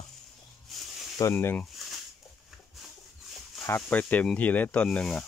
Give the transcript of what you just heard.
ต้นหนึ่งหักไปเต็มที่เลยต้นหนึ่งอ่ะ